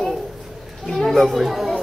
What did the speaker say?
Lovely.